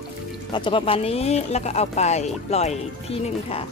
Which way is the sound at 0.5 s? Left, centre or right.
Left.